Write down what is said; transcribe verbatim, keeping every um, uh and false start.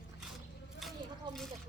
นี่เขาพอมีแต่